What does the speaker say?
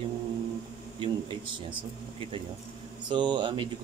Yung edge niya. So, makita nyo. So, medyo